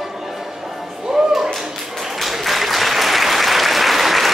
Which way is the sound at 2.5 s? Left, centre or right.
Centre.